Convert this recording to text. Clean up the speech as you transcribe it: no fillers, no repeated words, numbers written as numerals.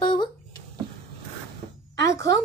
I come.